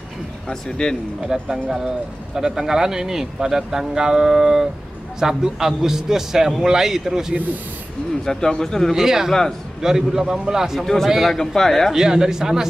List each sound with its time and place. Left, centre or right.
0.5 s speech: centre
1.2 s speech: centre
8.3 s speech: centre
8.9 s speech: centre
9.3 s speech: centre
9.8 s speech: centre
10.8 s speech: centre
11.1 s speech: centre
11.3 s speech: centre
11.9 s speech: centre